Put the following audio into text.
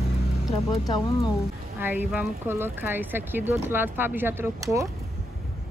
Pra botar um novo. Aí vamos colocar esse aqui do outro lado, o Fábio já trocou.